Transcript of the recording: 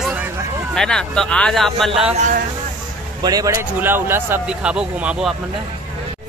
है ना। तो आज आप मन ला बड़े बड़े झूला उला सब दिखाबो, घुमाबो आप मन ला।